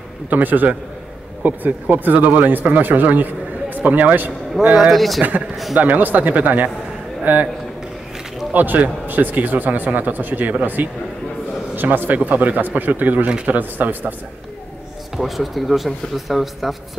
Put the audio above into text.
To myślę, że chłopcy zadowoleni z pewnością, że o nich wspomniałeś. No, na to liczę. Damian, ostatnie pytanie. Oczy wszystkich zwrócone są na to, co się dzieje w Rosji. Czy masz swojego faworyta spośród tych drużyn, które zostały w stawce? Spośród tych drużyn, które zostały w stawce?